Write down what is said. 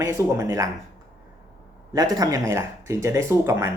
ไม่ให้สู้กับมันในรัง แล้วจะทำยังไงล่ะ ถึงจะได้สู้กับมัน